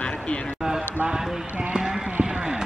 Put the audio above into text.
Canter. Lap lead canter and canter in.